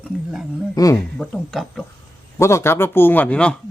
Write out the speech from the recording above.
ล่างนะ บ่ต้องกลับดอก บ่ต้องกลับแล้วปู่งวดนี้เนาะ